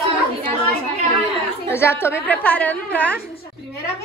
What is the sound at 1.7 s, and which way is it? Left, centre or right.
A woman's voice, centre.